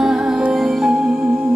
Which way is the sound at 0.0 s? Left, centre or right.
Centre.